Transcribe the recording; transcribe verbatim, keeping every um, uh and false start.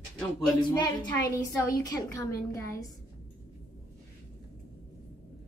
Et on peut aller It's very manger. Tiny, so you can't come in, guys.